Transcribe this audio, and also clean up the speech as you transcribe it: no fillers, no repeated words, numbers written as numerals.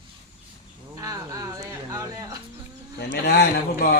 อ้าวเอาแล้วเอาแล้ว เขียนไม่ได้นะฟุตบอล